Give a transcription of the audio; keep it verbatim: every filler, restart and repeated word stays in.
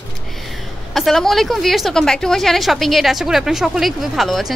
আসসালামু আলাইকুম viewers, welcome back to my channel Shopping Guide. আশা করি আপনারা সকলেই খুবই ভালো আছেন।